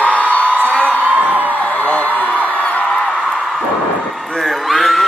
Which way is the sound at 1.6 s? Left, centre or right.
Left.